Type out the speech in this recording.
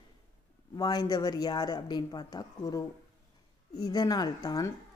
வாய்ந்தவர் யார் அப்படின்னு பார்த்தா குரு. இதனால் தான்.